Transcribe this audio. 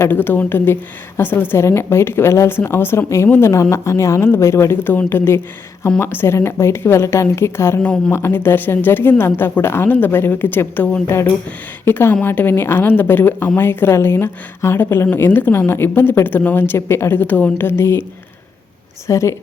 అడుగుతూ ఉంటుంది. అసలు శరణ్య బయటికి వెళ్ళాల్సిన అవసరం ఏముంది నాన్న అని ఆనంద భైరవి అడుగుతూ ఉంటుంది. అమ్మ, శరణ్య బయటికి వెళ్ళటానికి కారణం అమ్మ అని దర్శన్ జరిగిందంతా కూడా ఆనంద భైరవికి చెప్తూ ఉంటాడు. ఇక ఆ మాట విని ఆనంద భైరవి అమాయకురాలైన ఆడపిల్లను ఎందుకు నాన్న ఇబ్బంది పెడుతున్నావు అని చెప్పి అడుగుతూ ఉంటుంది. సరే.